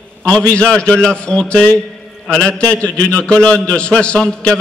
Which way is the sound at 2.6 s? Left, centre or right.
Left.